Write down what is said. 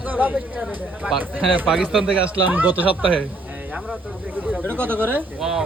হ্যাঁ, পাকিস্তান থেকে আসলাম গত সপ্তাহে। এটা কত করে?